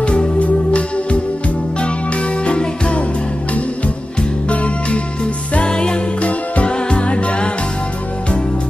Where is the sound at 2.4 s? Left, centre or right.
Left.